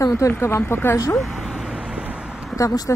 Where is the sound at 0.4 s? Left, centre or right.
Left.